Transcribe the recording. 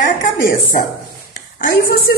A cabeça. Aí você